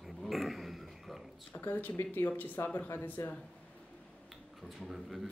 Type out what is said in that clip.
Brodu i ponedjeljak u Karlovcu. A kada će biti opći sabor HDZ-a? Kad smo ga i predvidjeli.